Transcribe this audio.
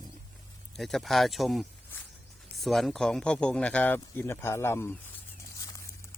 เดี๋ยวจะพาชม สวนของพ่อพงษ์นะครับ อินทผลัม